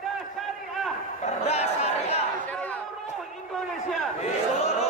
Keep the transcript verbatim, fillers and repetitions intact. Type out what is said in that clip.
Syariah. Perda Syariah. Di seluruh Indonesia. Di seluruh.